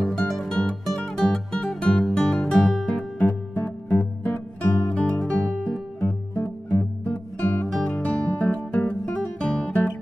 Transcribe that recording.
(no speech)